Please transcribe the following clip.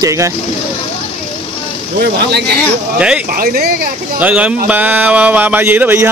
Chuyện rồi. Chị. Rồi bà gì đó bị gì?